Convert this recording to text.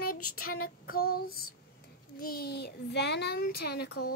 Tentacles, the Venom Tentacle.